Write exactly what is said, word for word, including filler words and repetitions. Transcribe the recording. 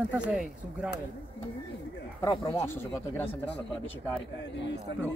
Novantasei su gravel. Però promosso, se ho fatto il Gran San Bernardo con la bici carica.